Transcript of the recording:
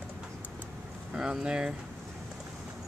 Around there.